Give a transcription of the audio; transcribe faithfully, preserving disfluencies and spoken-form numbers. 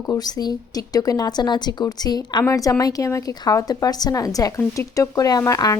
করছি, টিকটকে নাচানাচি করছি। আমার জামাইকে আমাকে খাওয়াতে পারছে না যে এখন টিকটক করে আমার।